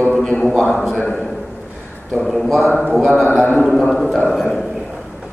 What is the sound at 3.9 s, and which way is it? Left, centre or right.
Speech, centre.